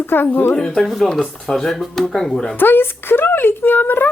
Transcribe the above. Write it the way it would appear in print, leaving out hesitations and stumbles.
Kangur. No nie wiem, tak wygląda z twarzy, jakby był kangurem. To jest królik, miałam.